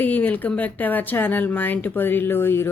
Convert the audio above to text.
Welcome back to our channel మా ఇంటి పొదరిల్లు.